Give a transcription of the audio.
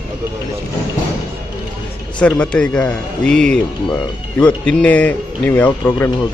ಅದನ್ನು ನಾನು ಸರ್, ಮತ್ತೆ ಈಗ ಇವತ್ತು ನಿನ್ನೆ ನೀವು ಯಾವ ಪ್ರೋಗ್ರಾಮಿಗೆ ಹೋಗಿ?